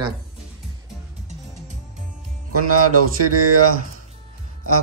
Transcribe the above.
Này. Con đầu CD.